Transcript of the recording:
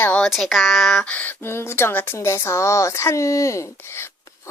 제가 문구점 같은 데서 산.